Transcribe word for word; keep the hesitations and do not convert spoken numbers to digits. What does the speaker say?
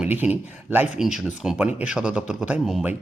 লিখিনি। Life insurance company, এর সদর দপ্তর কোথায়? মুম্বাই।